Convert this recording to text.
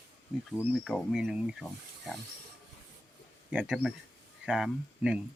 มีศูนย์มีเก้ามีหนึ่งมีสองสาม อยากจะมัน31